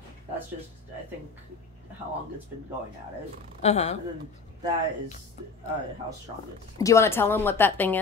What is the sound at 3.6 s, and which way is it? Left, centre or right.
Speech, left.